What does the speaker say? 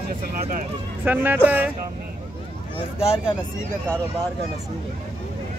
सन्नाटा है। सन्नाटा है। रोजगार का नसीब है, कारोबार का नसीब है।